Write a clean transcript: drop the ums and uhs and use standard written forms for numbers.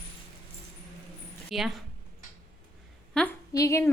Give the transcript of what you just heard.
ಯಾ, ಹಾಂ, ಈಗೇನು?